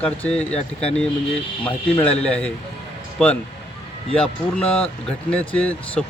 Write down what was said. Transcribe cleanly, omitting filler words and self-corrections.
प्रकारचे या ठिकाणी म्हणजे माहिती मिळालेली आहे, पण या पूर्ण घटनेचे.